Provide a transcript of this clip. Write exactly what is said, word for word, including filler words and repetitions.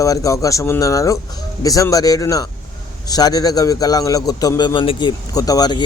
వారికి అవకాశం ఉందన్నారు. డిసెంబర్ ఏడున శారీరక వికలాంగులకు తొంభై మందికి కొత్త వారికి.